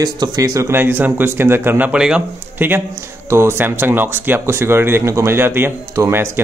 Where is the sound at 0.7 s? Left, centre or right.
Right.